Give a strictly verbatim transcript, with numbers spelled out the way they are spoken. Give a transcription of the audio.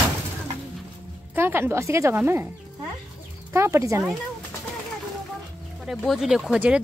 कहाँ काट्नु? अस्तिकै जग्गामा कहाँपट्टि जानु? बोजूले खोजेर।